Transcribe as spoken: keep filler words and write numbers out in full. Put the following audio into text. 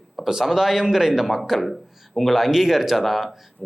அப்போ சமுதாயம்ங்கிற இந்த மக்கள் உங்களை அங்கீகரிச்சாதான்.